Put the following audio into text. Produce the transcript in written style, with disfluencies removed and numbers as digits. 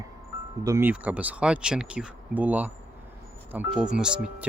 Домівка безхатченків була, там повно сміття.